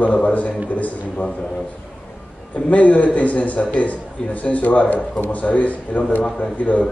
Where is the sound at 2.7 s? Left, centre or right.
Left.